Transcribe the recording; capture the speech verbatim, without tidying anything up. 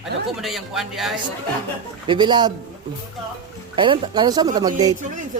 Ano ko man yung kuan di ay. Baby love. Kailan, kailan sa mo mag-date?